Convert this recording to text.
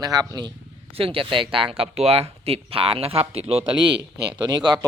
นะครับนี่ซึ่งจะแตกต่างกับตัวติดผานนะครับ ติดโรตารี่เนี่ยตัวนี้ก็ต